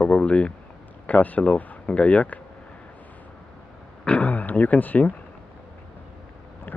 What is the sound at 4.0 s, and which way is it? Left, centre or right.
Speech, left.